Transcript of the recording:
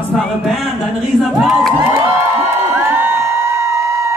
Unfassbare Band, ein Riesenapplaus.